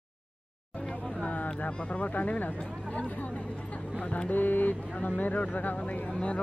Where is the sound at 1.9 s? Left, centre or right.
Left.